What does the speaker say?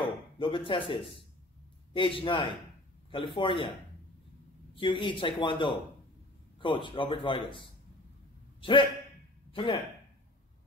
Lobetesis, age 9, California, QE Taekwondo, Coach Robert Vargas. 차렷! 경례!